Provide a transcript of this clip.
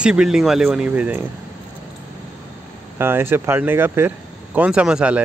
किसी बिल्डिंग वाले को नहीं भेजेंगे। हाँ, ऐसे फाड़ने का। फिर कौन सा मसाला है?